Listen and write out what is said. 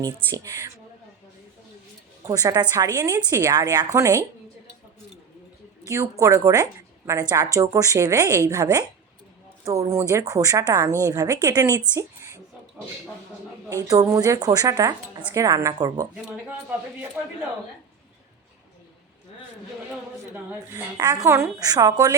নিচ্ছি। খোসাটা ছাড়িয়ে নিয়েছি, আর এখন এই কিউব করে করে, মানে চার চৌকো শেপে এইভাবে তরমুজের খোসাটা আমি এইভাবে কেটে নিচ্ছি। এই তরমুজের খোসাটা আজকে রান্না করব। এখন সকলে।